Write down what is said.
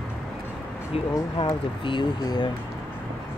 You all have the view here.